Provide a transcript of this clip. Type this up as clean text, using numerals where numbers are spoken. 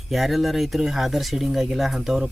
ಯಾರೆಲ್ಲ ರೈತರು ಆಧಾರ್ ಸೀಡಿಂಗ್ ಆಗಿಲ್ಲ ಅಂಥವ್ರು.